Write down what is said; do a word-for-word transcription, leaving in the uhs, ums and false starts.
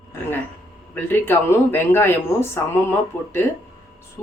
பாருங்க, வெள்ளரிக்காவும் வெங்காயமும் சமமாக போட்டு.